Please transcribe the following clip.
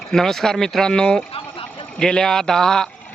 नमस्कार मित्रांनो, गेल्या 10